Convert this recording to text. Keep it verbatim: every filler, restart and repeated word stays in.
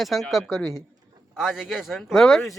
સંકલ્પ કરવી છે. આ જગ્યાએ સંકલ્પ બરોબર. કરવી છે.